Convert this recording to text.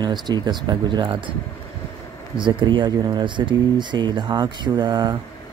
University कस्बा Gujarat Zakaria university से इल्हाक शुदा।